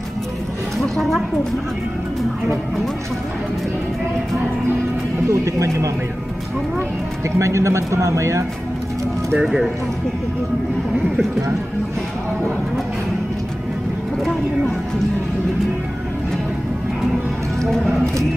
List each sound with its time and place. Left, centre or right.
5.3 s speech: right
7.3 s speech: right
9.4 s speech: centre